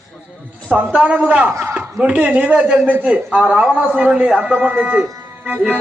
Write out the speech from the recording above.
సంతానముగా నుండి నీవే జన్మించి ఆ రావణాసురుణ్ణి అంతమొందించి ఈ.